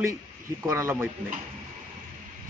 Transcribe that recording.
ही कोणाला माहीत नाही.